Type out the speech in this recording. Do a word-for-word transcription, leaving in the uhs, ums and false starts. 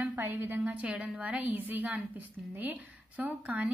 పై విధంగా చేయడం ద్వారా ఈజీగా అనిపిస్తుంది. సో కానీ.